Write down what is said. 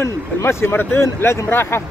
المشي مرتين لازم راحة.